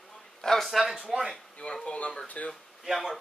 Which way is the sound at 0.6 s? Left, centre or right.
Centre.